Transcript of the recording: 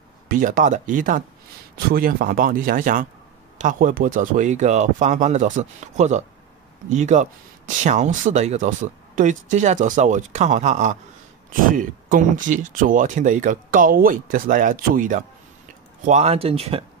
比较大的，一旦出现反包，你想一想，它会不会走出一个翻番的走势，或者一个强势的一个走势？对于接下来走势啊，我看好它啊，去攻击昨天的一个高位，这是大家注意的。华安证券。